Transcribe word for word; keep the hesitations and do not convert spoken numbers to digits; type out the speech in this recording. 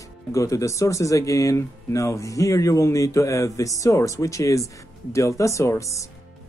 Go to the sources again. Now here you will need to add the source, which is delta source.